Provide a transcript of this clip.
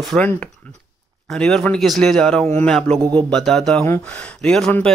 Front किस लिए जा रहा हूँ मैं आप लोगों को बताता हूँ। रिवर फ्रंट पे।